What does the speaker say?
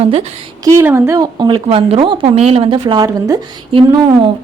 வந்து கீழே வந்து உங்களுக்கு வந்துடும். அப்போ மேலே வந்து ஃப்ளார் வந்து இன்னும்